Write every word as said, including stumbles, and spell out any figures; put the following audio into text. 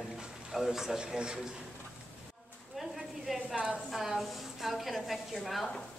Other such cancers. We want to talk to you today about um, how it can affect your mouth.